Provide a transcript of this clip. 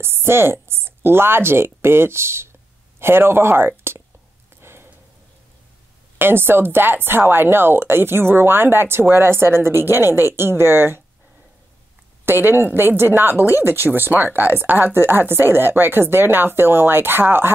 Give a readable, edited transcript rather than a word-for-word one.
sense. Logic, bitch. Head over heart. And so that's how I know. If you rewind back to what I said in the beginning, they did not believe that you were smart, guys. I have to say that, right? Because they're now feeling like, how